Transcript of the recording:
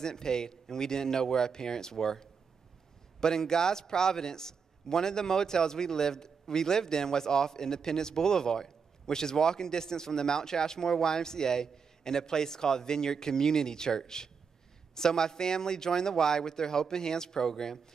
Paid, and we didn't know where our parents were. But in God's providence, one of the motels we lived in was off Independence Boulevard, which is walking distance from the Mount Trashmore YMCA and a place called Vineyard Community Church. So my family joined the Y with their Helping Hands program.